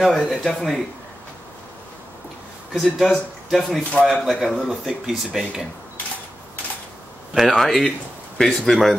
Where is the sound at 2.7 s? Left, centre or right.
Centre.